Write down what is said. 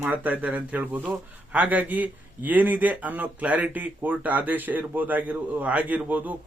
ಮಾಡ್ತಾ ಇದ್ದಾರೆ ಅಂತ ಹೇಳ್ಬೋದು. ಹಾಗಾಗಿ ಏನಿದೆ ಅನ್ನೋ ಕ್ಲಾರಿಟಿ ಕೋರ್ಟ್ ಆದೇಶ ಆಗಿರ್ಬೋದು.